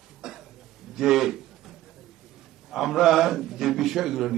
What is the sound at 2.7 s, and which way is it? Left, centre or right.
A man's voice, centre.